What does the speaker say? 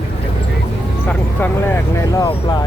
ครั้งแรกในรอบหลา